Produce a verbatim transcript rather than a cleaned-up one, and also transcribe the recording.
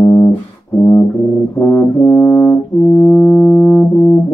(no speech)